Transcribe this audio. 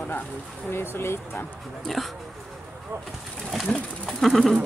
Hon är ju så liten. Ja.